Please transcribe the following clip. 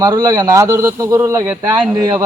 মারু লাগে না, আদর যত্ন করু লাগে, তাই নেই আবার।